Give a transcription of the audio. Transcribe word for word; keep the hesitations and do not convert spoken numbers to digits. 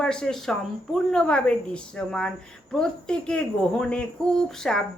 সম্পূর্ণভাবে দৃশ্যমান। প্রত্যেকে গ্রহণে খুব সাবধান।